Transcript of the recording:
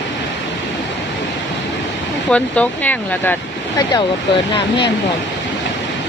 ฝนตกแฮงแล้วก็เขาเจ้าก็เปิดน้ำแฮงพร้อม